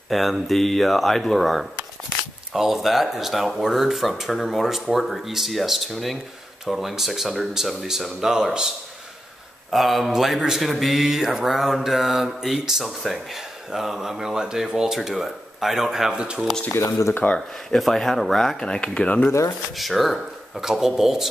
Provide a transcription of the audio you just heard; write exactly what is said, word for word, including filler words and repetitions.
And the uh, idler arm. All of that is now ordered from Turner Motorsport or E C S Tuning, totaling six hundred seventy-seven dollars. Um, labor's gonna be around um, eight something. Um, I'm gonna let Dave Walter do it. I don't have the tools to get under the car. If I had a rack and I could get under there, sure. A couple bolts.